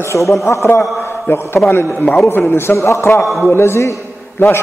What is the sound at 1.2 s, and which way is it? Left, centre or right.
A man's voice, left.